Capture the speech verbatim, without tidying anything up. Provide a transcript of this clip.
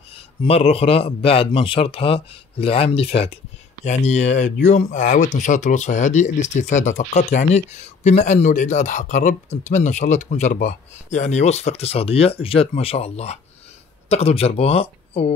مرة أخرى بعد ما نشرتها العام اللي فات. يعني اليوم عاودت نشرت الوصفة هذه للاستفادة فقط، يعني بما أنه العيد الأضحى قرب نتمنى إن شاء الله تكون جربوها. يعني وصفة اقتصادية جات ما شاء الله، تقدروا تجربوها.